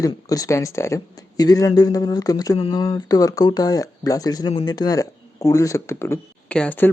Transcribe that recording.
ഒരു സ്പാനിഷ് താരം. ഇവർ രണ്ടുപേരും തമ്മിലുള്ള കെമിസ്ട്രി നന്നായിട്ട് വർക്കൗട്ടായ ബ്ലാസ്റ്റേഴ്സിന്റെ മുന്നേറ്റ നിര കൂടുതൽ ശക്തിപ്പെടും. കാസ്റ്റൽ.